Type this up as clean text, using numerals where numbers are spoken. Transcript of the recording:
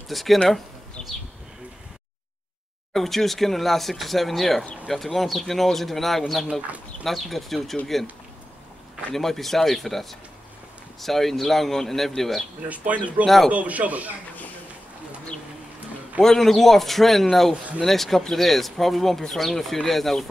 The Skinner. With you Skinner in the last 6 or 7 years. You have to go and put your nose into an argument, nothing got to do with you again. And you might be sorry for that. Sorry in the long run in every way. When your spine is broken, now, over shovel. We're going to go off training now in the next couple of days. Probably won't be for another few days now.